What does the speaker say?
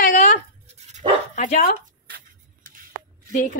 आएगा, आ जाओ। देख।